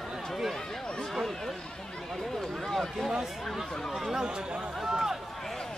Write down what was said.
¿Qué más?